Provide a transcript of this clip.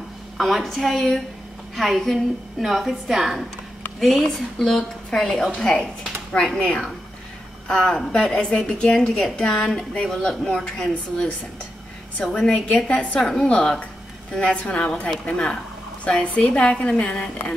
I want to tell you how you can know if it's done. These look fairly opaque right now, but as they begin to get done, they will look more translucent. So when they get that certain look, then that's when I will take them up. So I see you back in a minute, and